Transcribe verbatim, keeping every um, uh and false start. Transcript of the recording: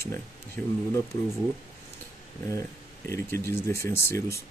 Né? E o Lula aprovou, né, ele que diz defender os,